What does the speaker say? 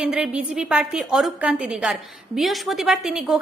কেন্দ্রের বিজেপি প্রার্থী অরূপকান্তি দিগার। বৃহস্পতিবার তিনি।